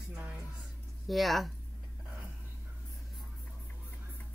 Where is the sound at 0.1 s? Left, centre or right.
Centre.